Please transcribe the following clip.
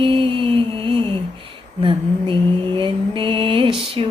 നന്ദി എന്നേശുവേ.